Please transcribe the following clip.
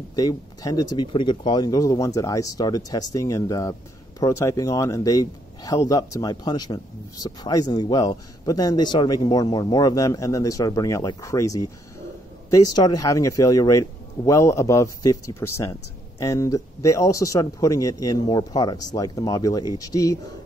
They tended to be pretty good quality, and those are the ones that I started testing and prototyping on, and they held up to my punishment surprisingly well. But then they started making more and more and more of them, and then they started burning out like crazy. They started having a failure rate well above 50%. And they also started putting it in more products like the Mobula HD.